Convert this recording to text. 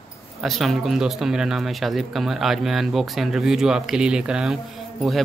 अस्सलाम वालेकुम दोस्तों, मेरा नाम है शाजिब कमर। आज मैं unbox and review जो आपके लिए लेकर आया हूँ वो है।